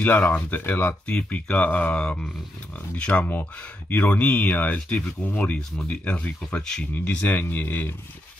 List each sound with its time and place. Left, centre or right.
0.0 s speech: left
6.4 s speech: centre; by 7.9 s left